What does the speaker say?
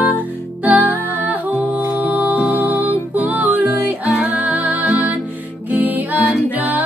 Tahong puloy-an giandam.